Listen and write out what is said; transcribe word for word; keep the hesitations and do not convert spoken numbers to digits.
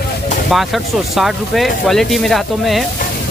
बासठ सौ साठ रुपये। क्वालिटी मेरे हाथों में है।